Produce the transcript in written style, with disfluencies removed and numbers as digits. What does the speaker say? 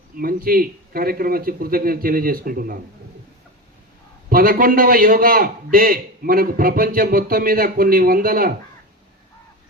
మంచి కార్యక్రమం వచ్చి కృతజ్ఞత తెలియజేసుకుంటున్నాను. 11వ యోగా డే మనకు ప్రపంచం మొత్తం మీద కొన్ని వందల.